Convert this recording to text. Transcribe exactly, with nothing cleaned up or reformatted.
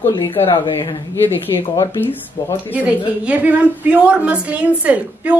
को लेकर आ गए हैं। ये देखिए एक और पीस बहुत ही ये देखिए, ये भी ma'am pure muslin silk, pure.